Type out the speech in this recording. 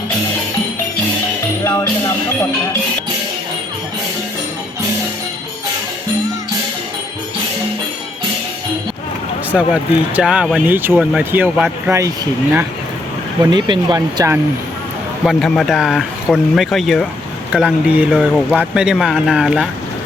เราจะรำทั้งหมดนะ สวัสดีจ้าวันนี้ชวนมาเที่ยววัดไร่ขิงนะ วันนี้เป็นวันจันทร์ วันธรรมดาคนไม่ค่อยเยอะกำลังดีเลยโหวัดไม่ได้มานานละ